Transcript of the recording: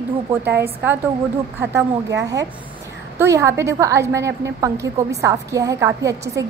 धूप होता है इसका, तो वो धूप ख़त्म हो गया है। तो यहाँ पे देखो आज मैंने अपने पंखे को भी साफ़ किया है काफ़ी अच्छे से।